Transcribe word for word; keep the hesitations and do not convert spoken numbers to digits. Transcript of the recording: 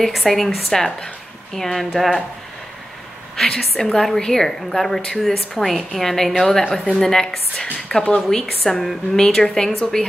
Exciting step, and uh, I just am glad we're here. I'm glad we're to this point, and I know that within the next couple of weeks, some major things will be